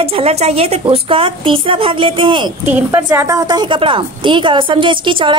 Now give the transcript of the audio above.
झालर चाहिए तो उसका तीसरा भाग लेते हैं, 3 पर ज्यादा होता है कपड़ा, ठीक है। समझो इसकी चौड़ाई।